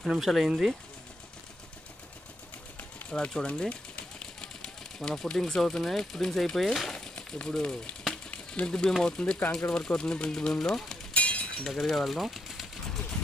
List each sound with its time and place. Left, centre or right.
0.1 s speech: centre
3.1 s speech: centre
8.1 s a sound: centre
9.0 s speech: centre
11.1 s clink: left
11.6 s a sound: centre